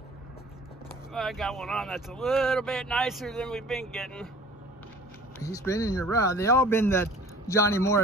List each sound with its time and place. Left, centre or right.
1.1 s speech: centre
5.4 s speech: centre